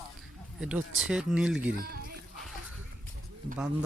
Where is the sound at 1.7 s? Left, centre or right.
Right.